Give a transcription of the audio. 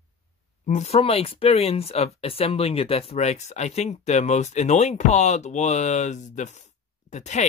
From my experience of assembling the Deathrex, I think the most annoying part was the tail.